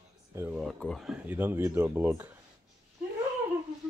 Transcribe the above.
Evo ovako, jedan videoblog.